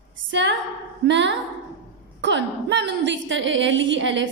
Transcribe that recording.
سمك، ما بنضيف اللي هي ألف.